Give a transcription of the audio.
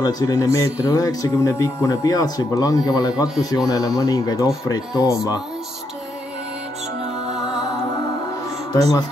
Oled selline 1,90 m pikkune piats juba langevale katusejoonele mõningaid ohvreid tooma. Temast.